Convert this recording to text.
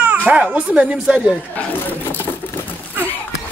Ha, wosi m'anim sɛdeɛ.